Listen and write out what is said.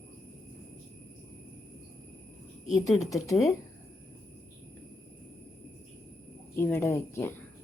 ഇതെടുത്തിട്ട് ഇവിടെ വയ്ക്കുക.